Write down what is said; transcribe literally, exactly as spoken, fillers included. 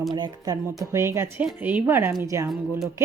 আমার একটার মতো হয়ে গেছে। এইবার আমি যে আমগুলোকে